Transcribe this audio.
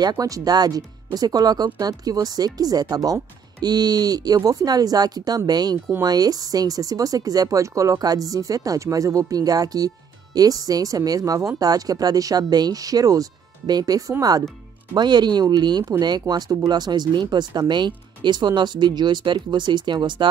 E a quantidade, você coloca o tanto que você quiser, tá bom? E eu vou finalizar aqui também com uma essência. Se você quiser, pode colocar desinfetante, mas eu vou pingar aqui essência mesmo à vontade, que é pra deixar bem cheiroso, bem perfumado. Banheirinho limpo, né? Com as tubulações limpas também. Esse foi o nosso vídeo de hoje, espero que vocês tenham gostado.